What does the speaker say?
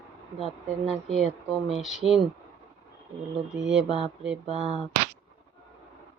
দাঁতের নাকি এত মেশিন, এগুলো দিয়ে বাপরে বাপ।